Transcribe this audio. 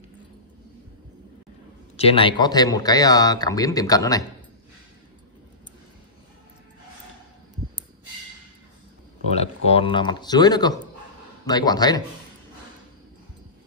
Trên này có thêm một cái cảm biến tiệm cận nữa này. Rồi lại còn mặt dưới nữa cơ. Đây các bạn thấy này.